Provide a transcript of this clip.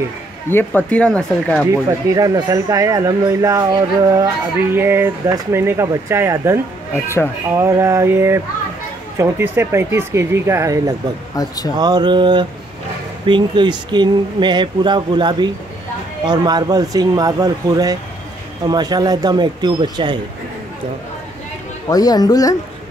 ये पतीरा नस्ल का है। जी, पतीरा नस्ल का है अल्हम्दुलिल्लाह। और अभी ये 10 महीने का बच्चा है आदन। अच्छा। और ये 34 से 35 केजी का है लगभग। अच्छा। और पिंक स्किन में है, पूरा गुलाबी, और मार्बल सिंग, मार्बल खुर है, और माशाल्लाह एकदम एक्टिव बच्चा है। और ये अंडुल है?